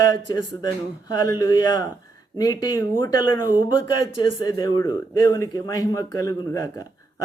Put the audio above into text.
చేసేదను. హల్లెలూయా. నీటి ఊటలను ఉబక చేసే దేవుడు. దేవునికి మహిమ కలుగును గాక.